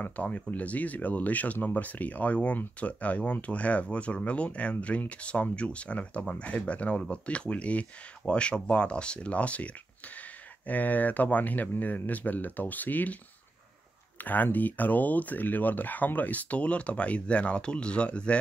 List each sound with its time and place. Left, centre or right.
0.0 s speech: left
14.2 s speech: left